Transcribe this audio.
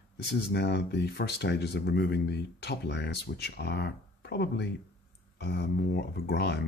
This is now the first stages of removing the top layers, which are probably more of a grime.